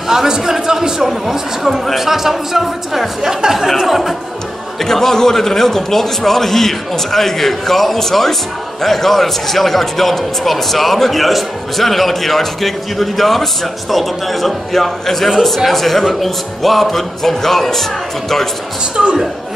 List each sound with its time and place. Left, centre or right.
0.1 s a man's voice: centre
4.8 s a man's voice: centre
18.9 s a man's voice: centre